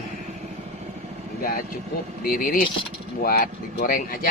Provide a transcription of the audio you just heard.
Udah cukup diriris buat digoreng aja.